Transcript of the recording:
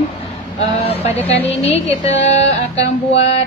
Pada kali ini kita akan buat